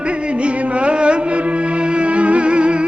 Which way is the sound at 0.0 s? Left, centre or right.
Right.